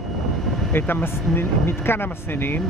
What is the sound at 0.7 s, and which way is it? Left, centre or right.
Speech, left.